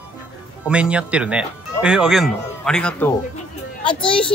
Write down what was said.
お面似合ってるね。あげんの？ありがとう。熱いし。